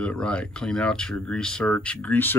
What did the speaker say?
Do it right. Clean out your grease zerks.